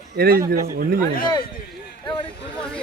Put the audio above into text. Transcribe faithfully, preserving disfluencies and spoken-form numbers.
என்ன செஞ்சிடும்? ஒன்றும் செய்ய மாட்டோம்.